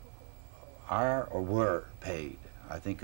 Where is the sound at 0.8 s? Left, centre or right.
Right.